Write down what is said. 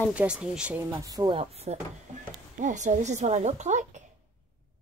I just need to show you my full outfit. Yeah, so this is what I look like.